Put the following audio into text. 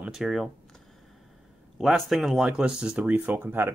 Material. Last thing on the like list is the refill compatibility.